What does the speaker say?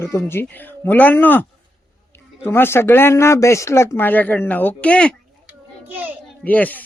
तुमची. मुलांनो, तुम्हा सगळ्यांना बेस्ट लक माझ्याकडनं. Okay, yes.